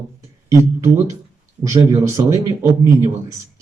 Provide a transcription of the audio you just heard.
І тут, уже в Єрусалимі, обмінювались.